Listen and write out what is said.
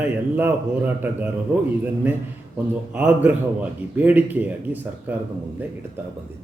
ಎಲ್ಲ ಹೋರಾಟಗಾರರು ಇದನ್ನೇ ಒಂದು ಆಗ್ರಹವಾಗಿ, ಬೇಡಿಕೆಯಾಗಿ ಸರ್ಕಾರದ ಮುಂದೆ ಇಡ್ತಾ ಬಂದಿದ್ದಾರೆ.